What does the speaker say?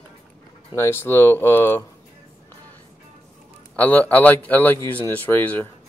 Nice little I like using this razor.